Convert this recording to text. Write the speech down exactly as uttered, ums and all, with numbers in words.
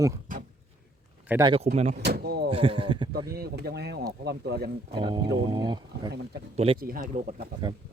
ครับ ใครได้ก็คุ้มนะเนาะ ก็ตอนนี้ผมยังไม่ให้ออกเพราะว่ามันตัวยังขนาดกิโลนึงเนี่ย อ๋อครับ ให้มันสัก ตัวเล็ก สี่ห้ากิโลก่อนครับ ครับ